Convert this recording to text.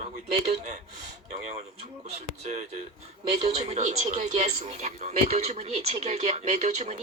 하고 있기 매도 때문에 영향을 좀 줬고 실제 이제 매도 주문이 체결되었습니다. 매도 주문이 체결되어 매도 주문이.